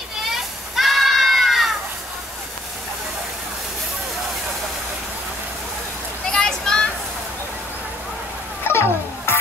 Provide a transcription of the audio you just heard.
お願いします。